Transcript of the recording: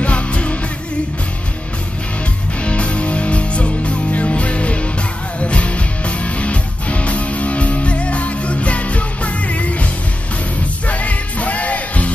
Up to me, so you can realize that I could set you free. Strange way.